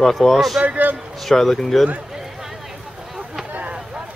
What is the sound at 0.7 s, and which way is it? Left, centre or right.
Speech, right.